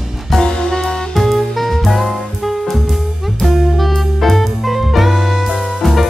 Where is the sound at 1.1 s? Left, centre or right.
Centre.